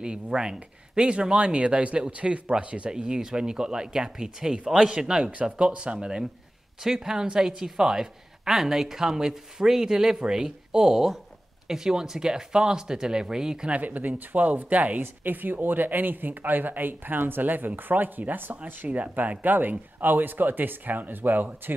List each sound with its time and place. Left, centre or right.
0.0 s a woman's voice: centre
6.8 s a woman's voice: centre
13.7 s speech: right